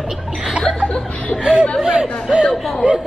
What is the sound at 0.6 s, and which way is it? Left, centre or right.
Speech, centre.